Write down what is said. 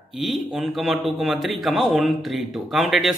E 1, 2, 3, 1 3 2. Commutative.